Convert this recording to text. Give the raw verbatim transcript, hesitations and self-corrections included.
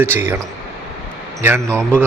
ചെയ്യണം? ഞാൻ നോമ്പ്.